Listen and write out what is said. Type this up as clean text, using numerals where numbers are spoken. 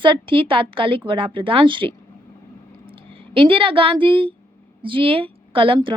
થી તાત્કાલિક વડાપ્રધાન શ્રી ઇન્દિરા ગાંધીજીએ કલમ